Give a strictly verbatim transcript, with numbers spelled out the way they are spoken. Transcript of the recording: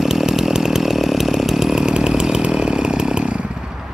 (no speech)